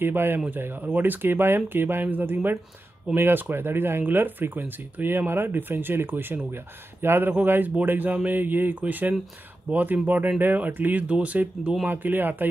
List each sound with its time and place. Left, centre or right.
0.0 s speech: right
11.9 s speech: right